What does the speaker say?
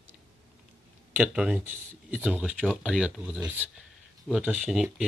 キャットレンチです。いつもご視聴ありがとうございます。私に。